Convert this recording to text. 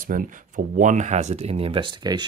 For one hazard in the investigation.